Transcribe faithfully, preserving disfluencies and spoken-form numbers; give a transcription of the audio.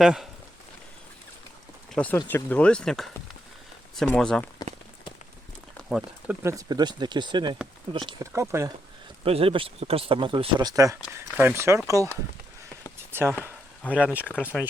Це красунчик дволисник, цимоза. От. Тут, в принципі, дощ не такий сильний, ну, трошки підкапає. Взагалі, бачите, тут красота, у мене тут все росте Crime Circle. Ця горяночка, красунечка.